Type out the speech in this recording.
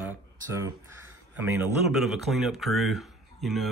So, I mean, a little bit of a cleanup crew, you know.